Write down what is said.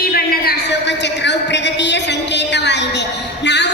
ಬಣ್ಣದ ಅಶೋಕ ಚಕ್ರವು ಪ್ರಗತಿಯ ಸಂಕೇತವಾಗಿದೆ. ನಾವು.